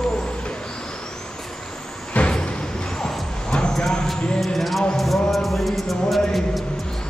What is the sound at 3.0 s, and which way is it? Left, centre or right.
Vehicle, left.